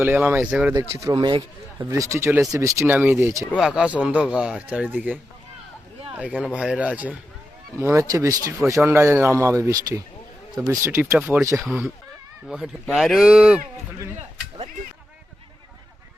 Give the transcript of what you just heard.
চলে গেলাম, এসে করে দেখছি পুরো মেঘ, বৃষ্টি চলে এসেছে, বৃষ্টি নামিয়ে দিয়েছে, পুরো আকাশ অন্ধকার চারিদিকে। এখানে ভাইয়েরা আছে, মনে হচ্ছে বৃষ্টির প্রচন্ড আজ নামাবে বৃষ্টি। তো বৃষ্টি টিপটা পড়ছে এখন। মারুফ।